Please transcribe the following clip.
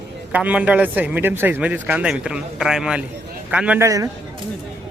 कान मंडळाचं आहे, मीडियम साईजमध्येच कांदा आहे मित्रांनो, ड्राय माल आहे. कान मंडळ आहे ना?